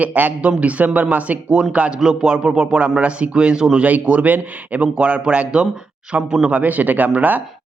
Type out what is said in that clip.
একদম ডিসেম্বর মাসে কোন কাজগুলো পরপর পরপর আপনারা সিকোয়েন্স অনুযায়ী করবেন এবং করার পর একদম সম্পূর্ণভাবে সেটাকে আপনারা